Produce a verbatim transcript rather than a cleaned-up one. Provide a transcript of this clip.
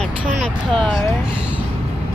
A ton of cars.